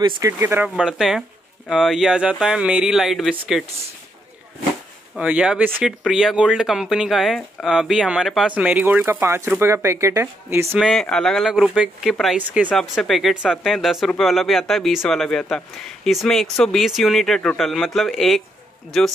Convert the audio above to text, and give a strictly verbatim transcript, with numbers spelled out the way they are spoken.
Biscuit की तरफ बढ़ते हैं। ये आ जाता है मेरी लाइट बिस्किट्स। यह बिस्किट प्रिया गोल्ड कंपनी का है। अभी हमारे पास मेरी गोल्ड का पाँच रुपये का पैकेट है। इसमें अलग अलग रुपए के प्राइस के हिसाब से पैकेट्स आते हैं। दस रुपये वाला भी आता है, बीस वाला भी आता है। इसमें एक सौ बीस यूनिट है टोटल, मतलब एक जो।